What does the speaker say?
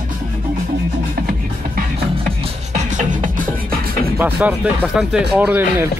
Bastante, bastante orden el